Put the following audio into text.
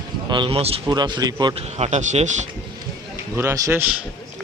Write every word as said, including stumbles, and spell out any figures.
Almost পুরা freeport হাঁটা শেষ, ঘোরা শেষ।